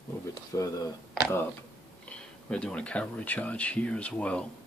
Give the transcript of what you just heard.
A little bit further up. We're doing a cavalry charge here as well.